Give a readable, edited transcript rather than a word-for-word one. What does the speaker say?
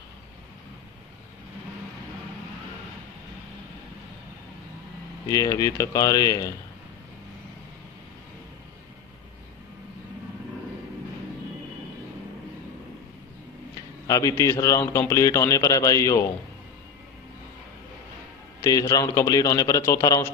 ये अभी तक आ रहे हैं। अभी तीसरा राउंड कंप्लीट होने पर है भाई, यो तीसरा राउंड कंप्लीट होने पर है, चौथा राउंड।